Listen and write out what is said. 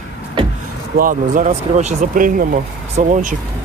Ладно, зараз, коротше, запригнемо в салончик.